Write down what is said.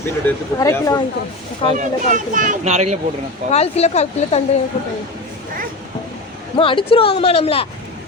அரை கிலோ வாங்கிக்கிறேன். கால் கிலோ, கால் கிலோ. நான் அரை கிலோ போட்டுருந்தேன். கால் கிலோ, கால் கிலோ தந்து போட்டுருங்க. அம்மா, அடிச்சிருவாங்கம்மா நம்மள.